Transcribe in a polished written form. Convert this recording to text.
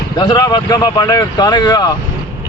దసరా బతుకమ్మ పండుగ కానుకగా.